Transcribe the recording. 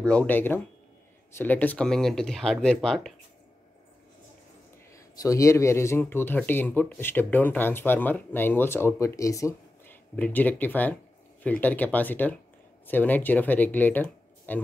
Block diagram. So let us coming into the hardware part. So here we are using 230 input, step down transformer, 9 volts output AC, bridge rectifier, filter capacitor, 7805 regulator and